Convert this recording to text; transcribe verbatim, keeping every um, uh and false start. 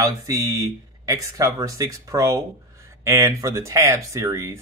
Galaxy Xcover six Pro and for the Tab series.